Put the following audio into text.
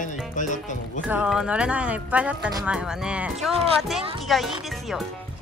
いっぱいだったの覚えてる。そう、乗れないのいっぱいだったね、前はね。今日は天気がいいですよ。